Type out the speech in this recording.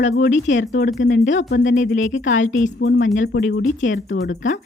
മുളക് പൊടി ചേർത്ത് കൊടുക്കുന്നുണ്ട്. ഒപ്പം തന്നെ ഇതിലേക്ക് 1/4 ടീസ്പൂൺ മഞ്ഞൾപ്പൊടി കൂടി ചേർത്ത് കൊടുക്കാം.